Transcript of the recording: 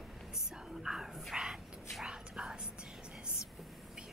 So our friend brought us to this.